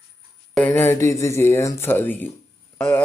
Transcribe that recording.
അതിനായിട്ട് ഇത് ചെയ്യാൻ സാധിക്കും.